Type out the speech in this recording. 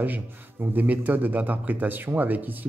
Donc des méthodes d'interprétation avec ici